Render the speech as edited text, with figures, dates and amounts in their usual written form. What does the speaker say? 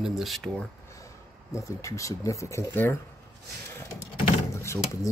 In this store. Nothing too significant there. Let's open